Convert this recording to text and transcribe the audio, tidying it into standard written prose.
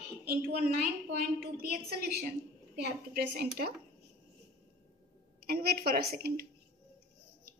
Into a 9.2 pH solution. We have to press enter and wait for a second.